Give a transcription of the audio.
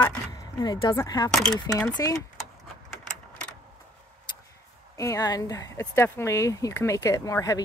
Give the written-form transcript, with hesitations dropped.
And it doesn't have to be fancy. And it's definitely, you can make it more heavy.